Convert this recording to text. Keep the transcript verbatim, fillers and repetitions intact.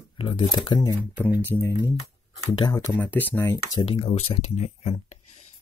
Kalau ditekan yang penguncinya ini udah otomatis naik, jadi nggak usah dinaikkan.